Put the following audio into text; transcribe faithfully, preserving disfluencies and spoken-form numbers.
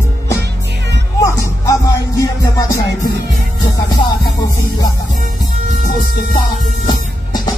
Man, I mind game them a try play. Just a start up a feel like a push the start.